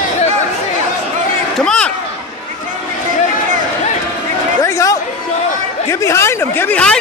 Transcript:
Come on. There you go. Get behind him. Get behind.